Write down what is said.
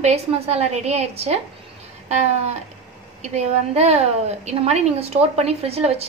Base masala ready ஆயிடுச்சு. இது வந்து இந்த மாதிரி நீங்கள் ஸ்டோர் பண்ணி ஃப்ரிட்ஜில் வச்சு.